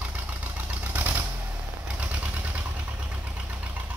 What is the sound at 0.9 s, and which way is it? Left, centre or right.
Typewriter, right.